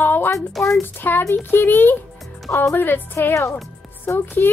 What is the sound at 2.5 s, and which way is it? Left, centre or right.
Speech, left.